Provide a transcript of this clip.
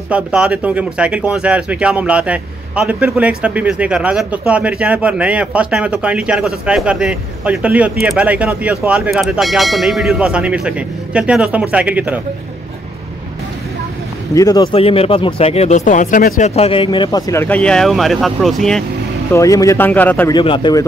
बता देता हूँ कि मोटरसाइकिल कौन सा है, इसमें क्या मामलात हैं। आपने बिल्कुल एक स्टेप भी मिस नहीं करना। अगर दोस्तों आप मेरे चैनल पर नए हैं, फर्स्ट टाइम है, तो काइंडली चैनल को सब्सक्राइब कर दें और जो टल्ली होती है, बेल आइकन होती है, उसको ऑल पे कर दें ताकि आपको नई वीडियोस आसानी मिल सकें। चलते हैं दोस्तों मोटरसाइकिल की तरफ। जी तो दोस्तों ये मेरे पास मोटरसाइकिल है। दोस्तों आंसर में से था कि एक मेरे पास ये लड़का ये आया हुआ हमारे साथ पड़ोसी हैं, तो ये मुझे तंग कर रहा था वीडियो बनाते हुए। तो।